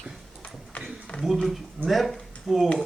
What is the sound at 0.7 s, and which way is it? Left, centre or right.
Run, left.